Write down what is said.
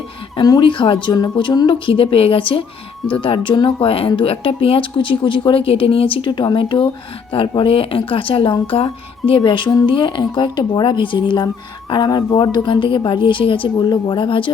মুড়ি খাওয়ার জন্য, প্রচণ্ড খিদে পেয়ে গেছে। তো তার জন্য একটা পেঁয়াজ কুচি কুচি করে কেটে নিয়েছি, একটু টমেটো, তারপরে কাঁচা লঙ্কা দিয়ে বেসন দিয়ে কয়েকটা বড়া ভেজে নিলাম। আর আমার বর দোকান থেকে বাড়ি এসে গেছে, বললো বড়া ভাজো।